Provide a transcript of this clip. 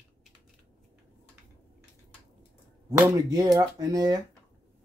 Room to gear up in there.